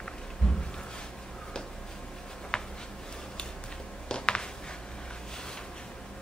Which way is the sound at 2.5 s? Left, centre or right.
Centre.